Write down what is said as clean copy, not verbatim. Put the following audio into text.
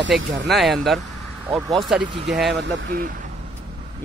एक झरना है अंदर और बहुत सारी चीज़ें हैं, मतलब कि।